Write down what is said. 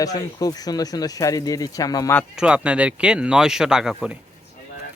আসুন, খুব সুন্দর সুন্দর শাড়ি দিয়ে দিচ্ছি আমরা মাত্র আপনাদেরকে 900 টাকা করে।